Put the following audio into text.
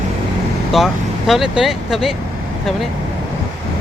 ต่อเทิมนี้ตัวนี้เทิมนี้เทิมนี้